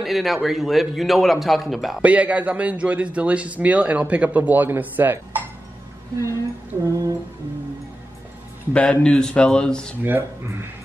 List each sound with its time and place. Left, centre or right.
0.0 s a man's voice: centre
2.0 s a man's voice: centre
6.9 s music: right
8.7 s a man's voice: centre
10.0 s speech: right